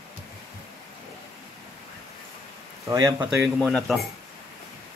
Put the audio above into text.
So ayan, patuyin ko muna to.